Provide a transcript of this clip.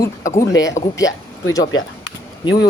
အခုလဲအခုပြတ်သွေးကြောပြတ်မျိုး။